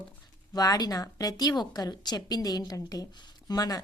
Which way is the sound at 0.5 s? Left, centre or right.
Left.